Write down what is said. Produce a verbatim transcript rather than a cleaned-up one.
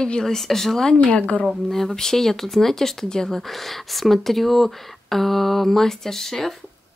Появилось желание огромное. Вообще я тут, знаете, что делаю? Смотрю э, Мастер-шеф.